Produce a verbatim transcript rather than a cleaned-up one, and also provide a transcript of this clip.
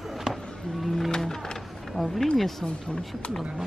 Linie. O, w linie są, to mi się podoba.